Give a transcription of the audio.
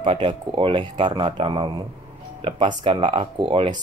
Padaku oleh karena namamu, lepaskanlah aku oleh.